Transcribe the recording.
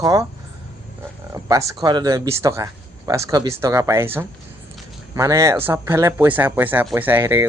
520 টকা, 520 টকা পাই আহিছোঁ। মানে চবফালে পইচা পইচা পইচা আহি থাকে।